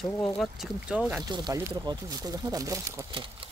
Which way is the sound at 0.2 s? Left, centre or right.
Centre.